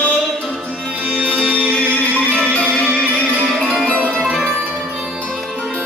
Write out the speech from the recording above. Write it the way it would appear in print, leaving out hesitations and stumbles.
Ti.